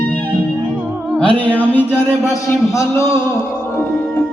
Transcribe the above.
আরে আমি যারে বাসি ভালো।